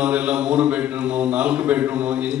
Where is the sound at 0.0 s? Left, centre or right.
Centre.